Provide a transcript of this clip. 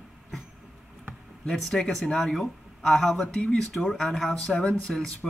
Let's take a scenario. I have a TV store and have 7 sales.